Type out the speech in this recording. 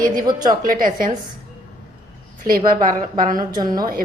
দিয়ে দিব chocolate essence flavour বাড়ানোর জন্য।